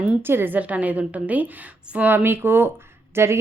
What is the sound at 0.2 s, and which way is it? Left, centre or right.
A woman's voice, right.